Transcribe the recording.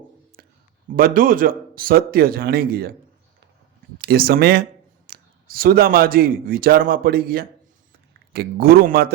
બધું જ સત્ય જાણી ગયા. એ સમયે સુદામાજી વિચારમાં પડી ગયા કે ગુરુ માત્ર.